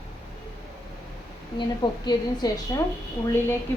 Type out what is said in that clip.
ഇങ്ങനെ പൊക്കിയതിന് ശേഷം ഉള്ളിലേക്ക്.